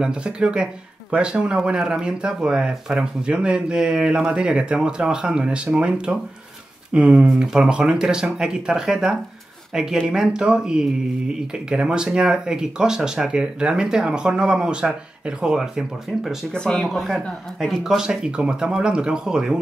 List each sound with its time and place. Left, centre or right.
0.0 s speech: centre
16.5 s speech: centre
16.8 s speech: centre